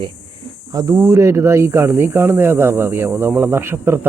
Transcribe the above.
ആ ദൂരമായിട്ട് ഇതാ ഈ കാണുന്ന ഏതാണെന്ന് അറിയാമോ? നമ്മളെ നക്ഷത്ര.